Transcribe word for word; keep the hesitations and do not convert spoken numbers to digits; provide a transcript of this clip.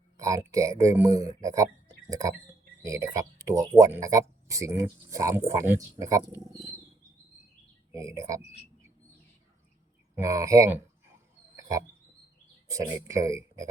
การแกะด้วยมือนะครับนะครับ นี่นะครับ ตัวอ้วนนะครับ สิงห์สามขวัญนะครับ นี่นะครับ งาแห้ง นะครับ สนิทเลยนะครับ